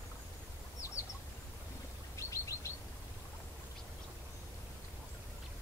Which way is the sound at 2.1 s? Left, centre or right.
Left.